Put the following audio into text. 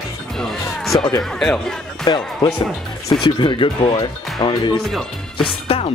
So, okay, L, listen. Since you've been a good boy, I want to get you. Go. Just sit down.